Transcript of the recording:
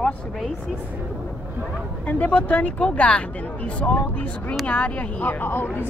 Horse races. And the botanical garden is all this green area here. All this.